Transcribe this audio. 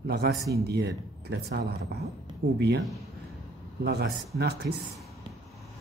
La racine ديال 3 على 4 ou bien la racine ناقص.